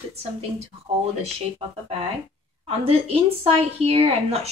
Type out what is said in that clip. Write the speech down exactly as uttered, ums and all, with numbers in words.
Put something to hold the shape of the bag. On the inside here, I'm not